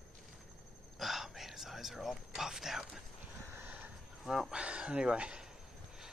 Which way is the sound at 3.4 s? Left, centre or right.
Right.